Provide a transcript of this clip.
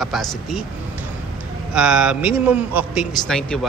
Capacity. Minimum octane is 91.